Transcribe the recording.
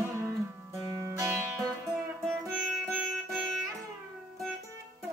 (no speech)